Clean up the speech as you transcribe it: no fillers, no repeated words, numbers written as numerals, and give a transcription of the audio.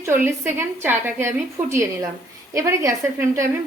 40 second চাটাকে আমি ফুটিয়ে নিলাম। এবারে গ্যাসের ফ্লেমটা আমি